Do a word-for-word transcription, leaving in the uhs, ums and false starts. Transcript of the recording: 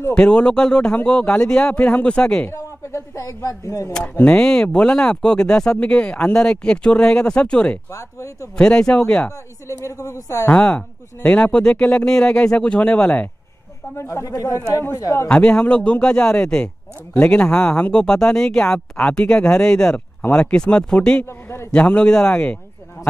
फिर वो local road हमको गाली दिया, फिर हम गुस्सा गए। मेरा वहाँ पे गलती था एक बात। नहीं, बोला ना आपको कि दस आदमी के अंदर एक एक चोर रहेगा तो सब चोर है। बात वही तो, फिर ऐसा हो गया, इसलिए मेरे को भी गुस्सा आया। हाँ, लेकिन आपको देख के लग नहीं रहेगा ऐसा कुछ होने वाला है। अभी हम लोग दुमका जा रहे थे, लेकिन हाँ हमको पता नहीं कि आप आप ही का घर है इधर। हमारा किस्मत फूटी जब हम लोग इधर आ गए।